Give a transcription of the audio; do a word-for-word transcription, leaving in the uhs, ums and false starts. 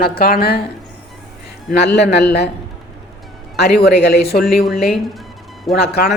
உனக்கான நல்ல நல்ல அறிவுரைகளை சொல்லியுள்ளேன். உனக்கான.